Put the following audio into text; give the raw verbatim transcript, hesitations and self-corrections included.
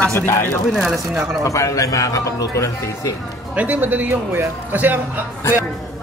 Asa din tayo. Ako, nalasing na ako ng Paano tayo makakapagluto ng sisig? Ay, hindi, madali yun, kuya. Kasi ang, ah, kuya,